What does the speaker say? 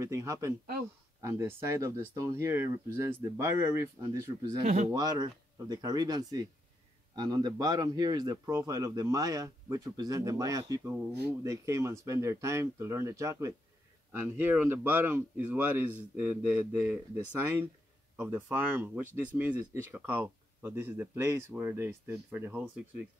Everything happened. Oh. And the side of the stone here represents the barrier reef, and this represents the water of the Caribbean Sea. And on the bottom here is the profile of the Maya, which represent the Maya people who they came and spent their time to learn the chocolate. And here on the bottom is what is the sign of the farm, which this means is Ixcacao. So this is the place where they stood for the whole 6 weeks.